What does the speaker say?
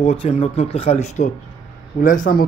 שהן נותנות לך לשתות. אולי שם.